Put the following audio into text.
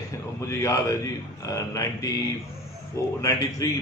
मुझे याद है जी, 94 93।